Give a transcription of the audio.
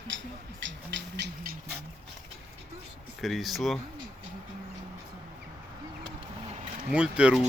Крісло. Мультируль.